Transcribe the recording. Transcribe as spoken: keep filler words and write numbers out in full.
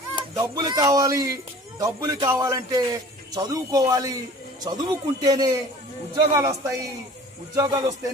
డబ్బులు కావాలి, డబ్బులు కావాలంటే చదువుకోవాలి, చదువుకుంటేనే ఉద్యోగాలు వస్తాయి, ఉద్యోగాలు వస్తే.